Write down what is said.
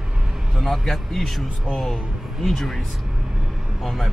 To not get issues or injuries on my